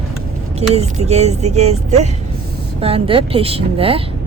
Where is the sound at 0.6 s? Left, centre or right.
Centre.